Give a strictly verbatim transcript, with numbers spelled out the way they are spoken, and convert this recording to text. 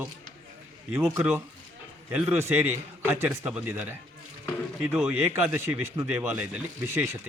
ಯುವಕರು ಎಲ್ಲರೂ ಸೇರಿ ಆಚರಿಸ್ತಾ ಬಂದಿದ್ದಾರೆ. ಇದು ಏಕಾದಶಿ ವಿಷ್ಣು ದೇವಾಲಯದಲ್ಲಿ ವಿಶೇಷತೆ.